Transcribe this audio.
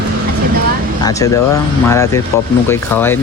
આ છે દવા. મારાથી પપનું કંઈ ખવાય.